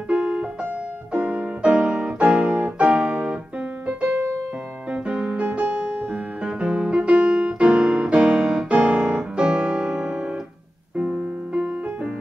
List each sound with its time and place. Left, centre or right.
0.1 s music: right
2.1 s keyboard: right
4.9 s music: right